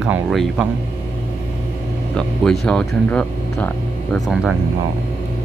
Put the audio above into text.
靠瑞芳的微笑圈车在瑞芳站停靠。